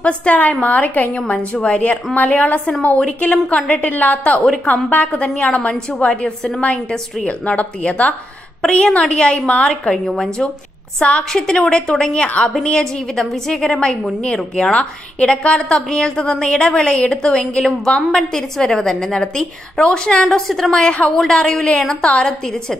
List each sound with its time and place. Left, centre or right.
0.0 s a woman's voice: left
20.2 s a woman's voice: centre